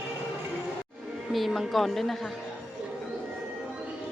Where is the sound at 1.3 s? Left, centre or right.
Centre.